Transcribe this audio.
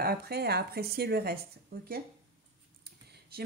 Après à apprécier le reste, ok? J'ai